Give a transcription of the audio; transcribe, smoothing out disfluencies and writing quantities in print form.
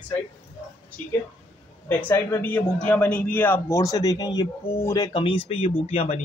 Side, ठीक है, back side में भी ये बूटियां बनी हुई है, आप गौर से देखें, ये पूरे कमीज़ पे ये बूटियां बनी।